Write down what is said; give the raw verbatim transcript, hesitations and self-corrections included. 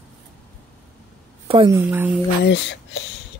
Probably move my guys.